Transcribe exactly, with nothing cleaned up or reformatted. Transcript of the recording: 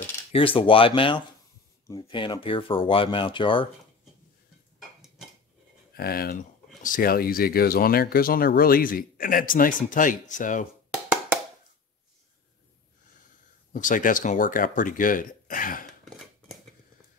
Here's the wide mouth. Let me pan up here for a wide mouth jar. And see how easy it goes on there. It goes on there real easy, and that's nice and tight. So looks like that's gonna work out pretty good.